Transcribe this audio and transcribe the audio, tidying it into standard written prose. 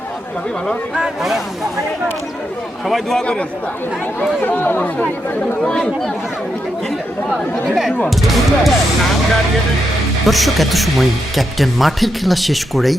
সবাই দোয়া করেন। দর্শক, এত সময় ক্যাপ্টেন মাঠের খেলা শেষ করেই।